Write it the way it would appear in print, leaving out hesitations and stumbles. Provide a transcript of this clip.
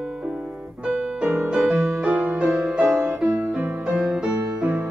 (no speech)